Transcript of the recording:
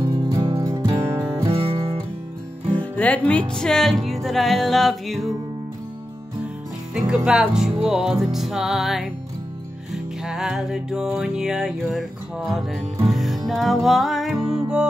Let me tell you that I love you. I think about you all the time. Caledonia, you're calling. Now I'm going.